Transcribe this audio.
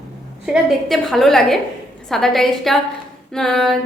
সেটা দেখতে ভালো লাগে। সাদা টাইলসটা।